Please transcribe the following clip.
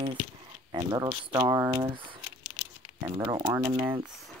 And little stars and little ornaments.